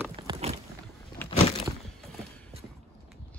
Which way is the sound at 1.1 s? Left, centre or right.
Centre.